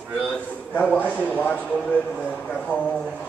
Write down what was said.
Really? I stayed to watch a little bit and then got home.